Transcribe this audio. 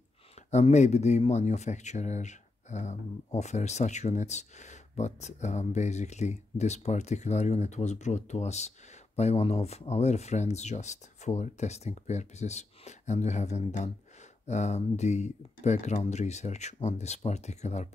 And maybe the manufacturer offers such units, but basically this particular unit was brought to us by one of our friends just for testing purposes, and we haven't done the background research on this particular.